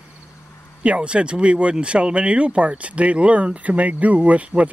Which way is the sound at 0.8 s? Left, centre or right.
Right.